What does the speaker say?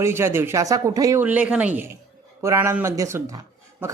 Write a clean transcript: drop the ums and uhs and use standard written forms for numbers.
होळीच्या दिवशी असा कुठेही उल्लेख नाही आहे पुराणांमध्ये सुद्धा. मग.